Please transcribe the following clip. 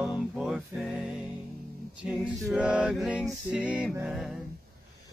Poor fainting, struggling seaman.